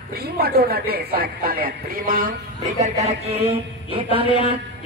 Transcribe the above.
Primadona desa kita lihat Prima berikan ke arah kiri, kita lihat.